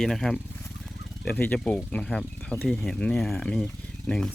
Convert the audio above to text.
นะครับ เตรียมที่จะปลูกนะครับ เท่าที่เห็นเนี่ยมี1